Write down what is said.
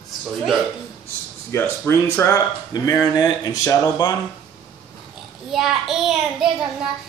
So you got Springtrap, the Marionette, and Shadow Bonnie. Yeah, and there's another.